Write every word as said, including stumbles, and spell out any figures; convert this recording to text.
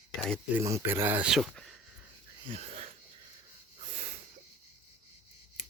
Kahit limang piraso. Ayan.